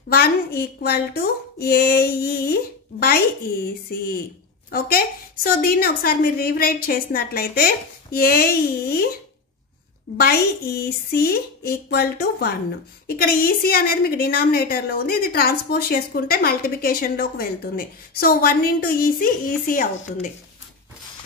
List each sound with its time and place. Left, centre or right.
0.1 s a woman's voice: left
10.1 s a woman's voice: left